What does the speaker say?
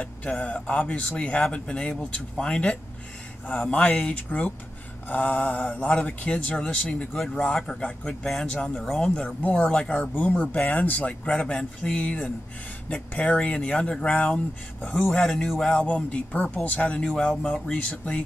But obviously haven't been able to find it. My age group, a lot of the kids are listening to good rock or got good bands on their own that are more like our boomer bands like Greta Van Fleet and Nick Perri and the Underground. The Who had a new album. Deep Purple's had a new album out recently.